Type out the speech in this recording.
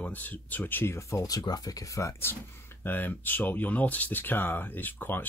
To achieve a photographic effect. So you'll notice this car is quite